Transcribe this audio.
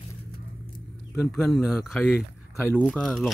เพื่อนๆใครรู้ก็ลอง